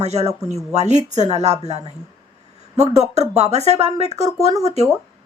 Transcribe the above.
समाजाला कुणी वालीच ना लाभला नाही. मग डॉक्टर बाबासाहेब आंबेडकर कोण होते हो?